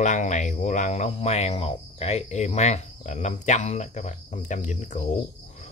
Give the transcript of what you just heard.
Lăng này, vô lăng nó mang một cái ê mang là 500 đó các bạn, 500 vĩnh cửu.